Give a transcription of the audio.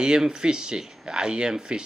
IMfish, IMfish.